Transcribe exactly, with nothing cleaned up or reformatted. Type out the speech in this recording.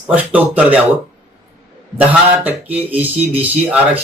स्पष्ट उत्तर द्यावं. दहा टक्के एसी बीसी आरक्षण.